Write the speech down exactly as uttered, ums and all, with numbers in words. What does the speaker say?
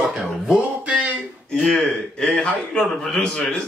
Fucking Whoopty. Yeah, and how you know the producer? This